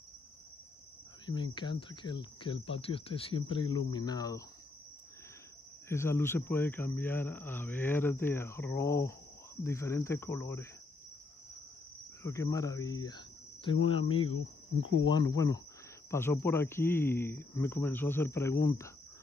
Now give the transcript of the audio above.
A mí me encanta que el patio esté siempre iluminado. Esa luz se puede cambiar a verde, a rojo, diferentes colores. Pero qué maravilla. Tengo un amigo, un cubano, bueno, pasó por aquí y me comenzó a hacer preguntas.